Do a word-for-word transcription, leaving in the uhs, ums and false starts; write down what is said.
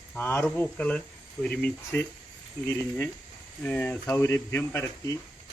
ആറ് പൂക്കൾ ഒരുമിച്ച് വിരിഞ്ഞ് ഏഹ് സൗരഭ്യം പരത്തി.